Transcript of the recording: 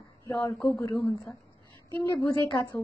र अर्को गुरु हुन्छ। तिमीले बुझेका छौ।